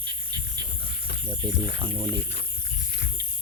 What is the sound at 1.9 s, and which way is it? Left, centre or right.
Speech, right.